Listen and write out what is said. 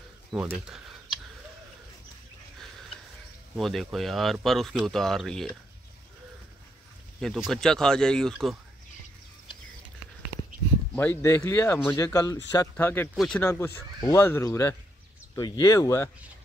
वो देख, वो देखो यार, पर उसकी उतार रही है। ये तो कच्चा खा जाएगी उसको। भाई देख लिया, मुझे कल शक था कि कुछ ना कुछ हुआ ज़रूर है, तो ये हुआ है।